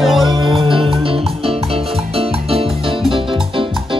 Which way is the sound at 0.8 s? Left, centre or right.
Centre.